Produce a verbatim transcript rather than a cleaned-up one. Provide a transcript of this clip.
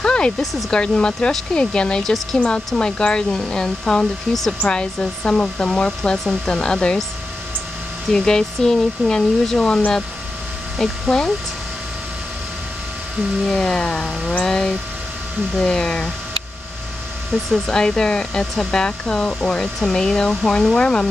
Hi, this is Garden Matryoshka again. I just came out to my garden and found a few surprises, some of them more pleasant than others. Do you guys see anything unusual on that eggplant? Yeah, right there. This is either a tobacco or a tomato hornworm. I'm